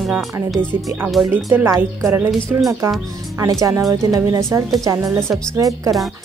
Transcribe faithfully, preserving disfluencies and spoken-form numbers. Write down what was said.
आणि रेसिपी आवडली तर लाईक करायला विसरू नका आणि चॅनलवरती नवीन असाल तर चॅनलला सबस्क्राईब करा.